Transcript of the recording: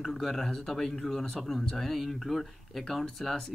Include गरेर राखेको छु, तपाईँ इन्क्लुड गर्न सक्नुहुन्छ होइन। Include account slash।